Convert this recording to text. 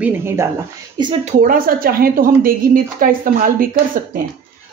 भी नहीं डाला। इसमें थोड़ा सा चाहें तो हम देगी मिर्च का इस्तेमाल भी कर सकते हैं।